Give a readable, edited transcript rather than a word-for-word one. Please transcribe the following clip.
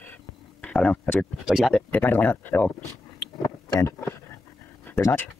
I don't know. That's weird. So you see that? It kind of doesn't line up at all. And there's not.